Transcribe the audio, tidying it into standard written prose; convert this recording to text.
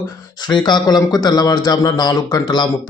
శ్రీకాకుళంకు తెల్లవారుజామున 4 గంటల